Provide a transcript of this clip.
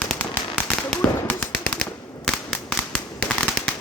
To był taki.